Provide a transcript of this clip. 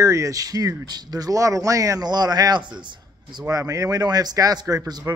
Area is huge. There's a lot of land, a lot of houses, is what I mean. And we don't have skyscrapers